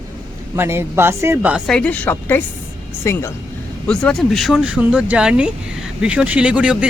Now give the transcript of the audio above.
মানে বাসের বাস সাইডের সবটাই সিঙ্গেল, বুঝতে পারছেন? ভীষণ সুন্দর জার্নি, ভীষণ শিলিগুড়ি অবধি।